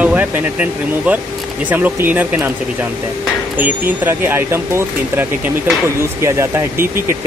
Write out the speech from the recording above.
हुआ है पेनेट्रेंट रिमूवर, जिसे हम लोग क्लीनर के नाम से भी जानते हैं। तो ये तीन तरह के आइटम को, तीन तरह के केमिकल को यूज़ किया जाता है डीपी किट के।